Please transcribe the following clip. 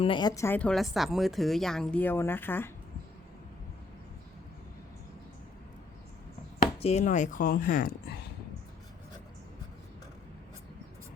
นะแอดใช้โทรศัพท์มือถืออย่างเดียวนะคะ เจ๊หน่อยคลองหาด